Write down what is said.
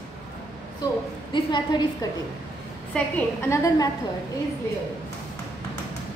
So this method is cutting. Second, another method is layering.